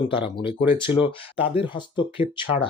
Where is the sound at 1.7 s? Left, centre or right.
Centre.